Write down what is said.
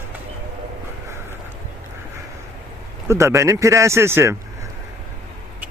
Bu da benim prensesim.